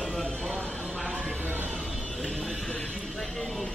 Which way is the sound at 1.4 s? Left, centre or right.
Right.